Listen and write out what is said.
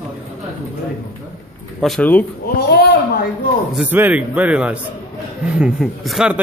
Pasha, look. Oh my God! This is very, very nice. It's hard.